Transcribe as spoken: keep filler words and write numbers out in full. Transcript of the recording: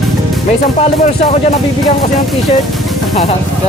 May isang followers ako dyan, nabibigyan ko kasi ng t-shirt.